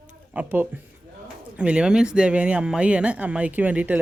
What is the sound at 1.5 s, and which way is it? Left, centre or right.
Speech, centre.